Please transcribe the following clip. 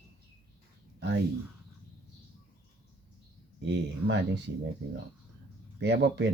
I A มาจังสี่แม่พี่น้องแปลบ่เป็น